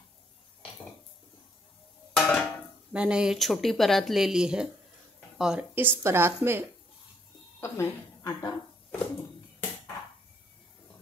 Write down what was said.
मैंने ये छोटी परात ले ली है और इस परात में अब मैं आटा।